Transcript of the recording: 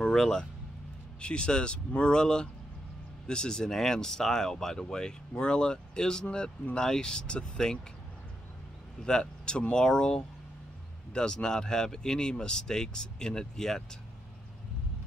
Marilla. She says, Marilla, this is in Anne's style, by the way. Marilla, isn't it nice to think that tomorrow does not have any mistakes in it yet?